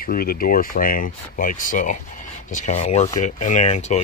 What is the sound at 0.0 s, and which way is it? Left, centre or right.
Speech, left.